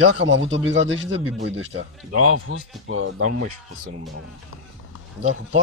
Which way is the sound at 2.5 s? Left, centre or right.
Right.